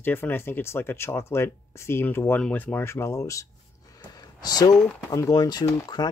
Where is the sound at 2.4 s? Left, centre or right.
Centre.